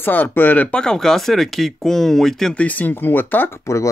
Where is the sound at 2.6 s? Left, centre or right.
Left.